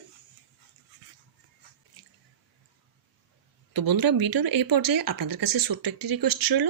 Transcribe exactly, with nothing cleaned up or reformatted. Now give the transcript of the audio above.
তো বন্ধুরা, ভিডিওর এই পর্যায়ে আপনাদের কাছে ছোট্ট একটি রিকোয়েস্ট রইল।